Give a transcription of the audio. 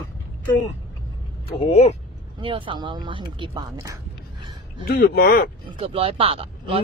จริงโอ้โห นี่เราสั่งมาประมาณกี่ปากเนี่ย ยืดมา เกือบ100 ปากอ่ะ100